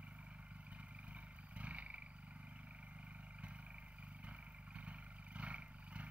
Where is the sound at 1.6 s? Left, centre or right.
Right.